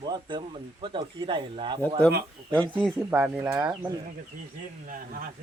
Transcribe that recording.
บ่เติมมันเพราะเจ้าขี่ได้ล่ะ เดี๋ยวเติม40 บาทนี่ละมัน มันก็40ละ50